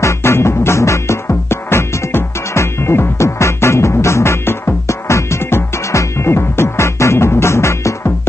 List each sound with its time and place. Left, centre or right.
0.0 s music: left